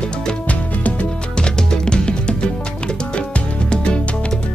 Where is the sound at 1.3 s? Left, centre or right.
Centre.